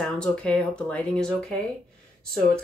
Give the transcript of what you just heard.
Sounds okay. I hope the lighting is okay. So it's